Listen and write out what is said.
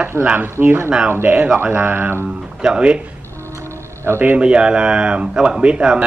Cách làm như thế nào để gọi là cho bạn biết. Đầu tiên bây giờ là các bạn biết.